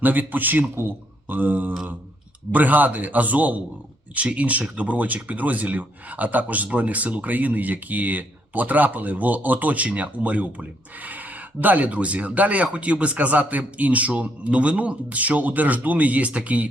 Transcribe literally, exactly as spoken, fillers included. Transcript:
На відпочинку е, бригади Азову чи інших добровольчих підрозділів, а також Збройних сил України, які потрапили в оточення у Маріуполі. Далі, друзі, далі я хотів би сказати іншу новину, що у Держдумі є такий.